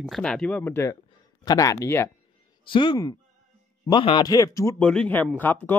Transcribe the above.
ขนาดที่ว่ามันจะ ขนาดนี้อ่ะ ซึ่ง มหาเทพจูดเบลลิงแฮมครับก็